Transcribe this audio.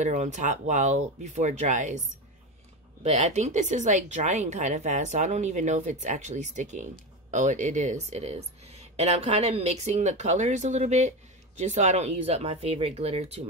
Glitter on top while before it dries. But I think this is like drying kind of fast, so I don't even know if it's actually sticking. Oh, it is. It is. And I'm kind of mixing the colors a little bit just so I don't use up my favorite glitter too